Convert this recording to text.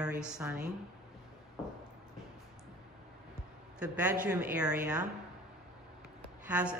Very sunny. The bedroom area has